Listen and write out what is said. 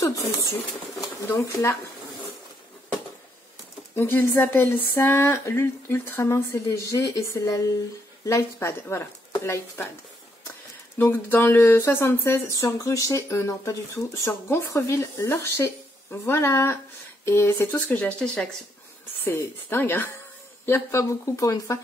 Au-dessus. Donc là, donc ils appellent ça l'ultra mince et léger et c'est la Lightpad. Voilà, Lightpad. Donc dans le 76 sur Gruchet, non pas du tout, sur Gonfreville-l'Orcher. Voilà. Et c'est tout ce que j'ai acheté chez Action. C'est dingue, hein. Il n'y a pas beaucoup pour une fois.